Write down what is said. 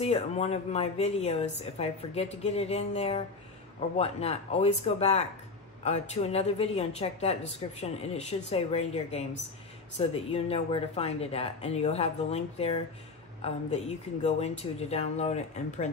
See it in one of my videos. If I forget to get it in there or whatnot, always go back to another video and check that description, and it should say Reindeer Games so that you know where to find it at, and you'll have the link there that you can go into to download it and print.